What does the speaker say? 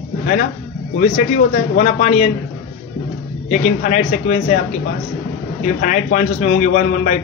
है ना, वो भी सेट ही होता है। 1 अपान एन एक इनफाइनाइट सीक्वेंस है आपके पास, इनफाइनाइट पॉइंट्स उसमें होंगे 1, 1 बाई।